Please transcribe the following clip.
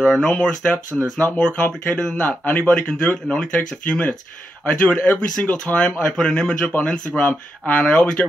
There are no more steps and it's not more complicated than that. Anybody can do it. It only takes a few minutes. I do it every single time I put an image up on Instagram, and I always get